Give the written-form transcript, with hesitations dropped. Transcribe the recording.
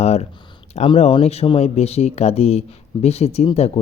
আমরা অনেক সময় বেশি কাঁদি, বেশি চিন্তা করি।